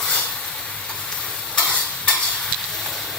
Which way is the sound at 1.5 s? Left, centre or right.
Left.